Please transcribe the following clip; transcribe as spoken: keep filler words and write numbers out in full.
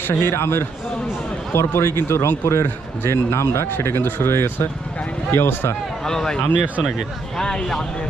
রাজশাহীর আমের পরপরই কিন্তু রংপুরের যে নাম ডাক সেটা কিন্তু শুরু হয়ে গেছে। কি অবস্থা? ভালো ভাই। আম নিয়ে আসছো নাকি? হ্যাঁ, এই আম।